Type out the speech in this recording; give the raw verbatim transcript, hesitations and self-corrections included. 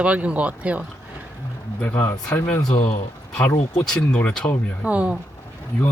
대박인 것 같아요. 내가 살면서 바로 꽂힌 노래 처음이야. 이거. 어. 이건.